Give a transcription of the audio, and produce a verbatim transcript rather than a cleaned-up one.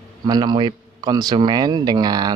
Menemui konsumen dengan.